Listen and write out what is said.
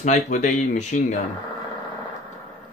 Snipe with a machine gun.